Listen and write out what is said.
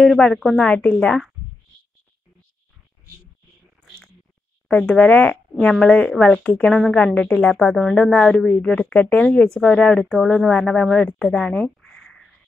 ഒരു പഴക്കമൊന്നും ആയിട്ടില്ല. അപ്പം ഇതുവരെ നമ്മൾ വിളക്കിക്കണമൊന്നും കണ്ടിട്ടില്ല. അപ്പോൾ അതുകൊണ്ടൊന്ന് ആ ഒരു വീഡിയോ എടുക്കട്ടെ എന്ന് ചോദിച്ചപ്പോൾ അവർ എടുത്തോളൂ എന്ന് പറഞ്ഞപ്പോൾ നമ്മൾ എടുത്തതാണ്.